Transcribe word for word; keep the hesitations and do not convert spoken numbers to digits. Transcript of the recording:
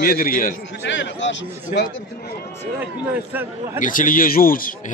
مية ريال. قلت لي جوج.